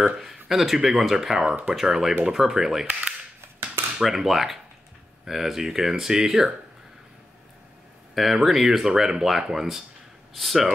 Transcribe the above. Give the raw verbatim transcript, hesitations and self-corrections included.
And the two big ones are power, which are labeled appropriately. Red and black, as you can see here. And we're gonna use the red and black ones. So.